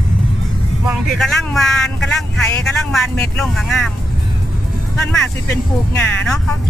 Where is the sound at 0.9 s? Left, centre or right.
Centre.